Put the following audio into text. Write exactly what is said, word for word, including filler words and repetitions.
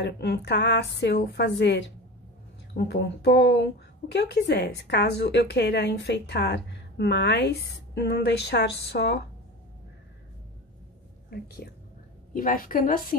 Um tassel, fazer um pompom, o que eu quiser. Caso eu queira enfeitar mais, não deixar só aqui, ó. E vai ficando assim.